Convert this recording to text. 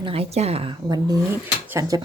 นายจ้าวันนี้ฉันจะ